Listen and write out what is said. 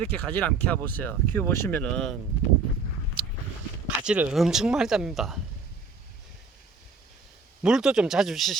이렇게 가지를 한번 키워보세요. 키워보시면은 가지를 엄청 많이 땁니다. 물도 좀 자주.